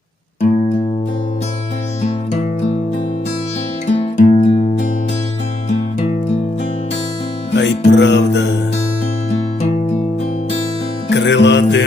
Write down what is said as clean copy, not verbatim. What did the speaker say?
А й правда, крилатим.